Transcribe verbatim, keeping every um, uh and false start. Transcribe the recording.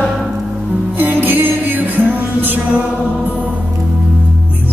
And give you control.